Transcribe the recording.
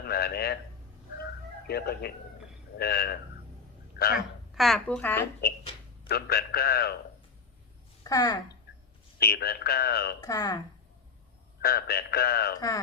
หน้าเนี้ยเดี๋ยวไป เออ ครับ ค่ะ ค่ะ ปู่คะ 089 ค่ะ 489 ค่ะ 589 ค่ะ